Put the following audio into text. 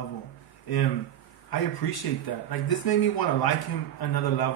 And I appreciate that. Like, this made me want to like him another level.